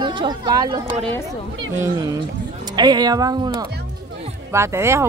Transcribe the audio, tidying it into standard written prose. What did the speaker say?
Muchos palos por eso. Ey, allá van uno. Va, te dejo.